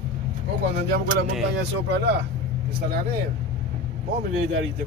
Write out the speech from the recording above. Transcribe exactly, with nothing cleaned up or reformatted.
Poi quando andiamo con la montagna sopra là, che sta la neve, mo mi viene da ridere.